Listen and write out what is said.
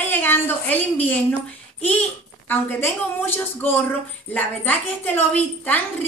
Llegando el invierno y aunque tengo muchos gorros, la verdad que este lo vi tan